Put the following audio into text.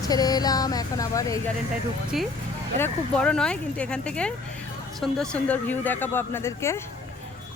ছেড়ে এলাম, এখন আবার এই গার্ডেনটায় ঢুকছি। এটা খুব বড় নয়, কিন্তু এখান থেকে সুন্দর সুন্দর ভিউ দেখাবো আপনাদেরকে।